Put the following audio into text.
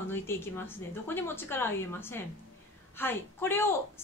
抜いていきますね。どこにも力は入れません。はい、これを。